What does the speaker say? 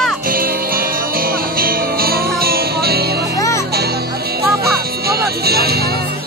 Pak, semua Pak bisa.